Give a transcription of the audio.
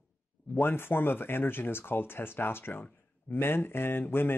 One form of androgen is called testosterone. Men and women